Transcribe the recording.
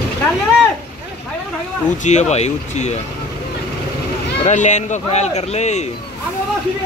ऊंची है भाई, ऊंची है। अरे लाइन का ख्याल कर ले।